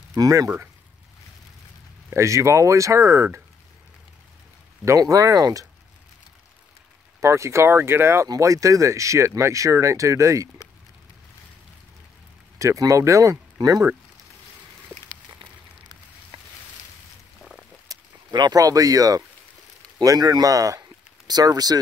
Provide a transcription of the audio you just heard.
Remember, as you've always heard, don't drown. Park your car, get out, and wade through that shit. Make sure it ain't too deep. Tip from old Dylan. Remember it. But I'll probably be lending my services.